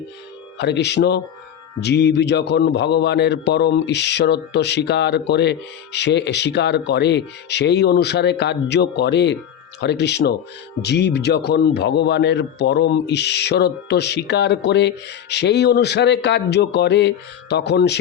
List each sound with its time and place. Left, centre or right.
0.6 s a man's voice: left